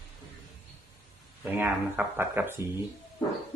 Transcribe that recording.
สวยงามนะครับ ตัดกับสี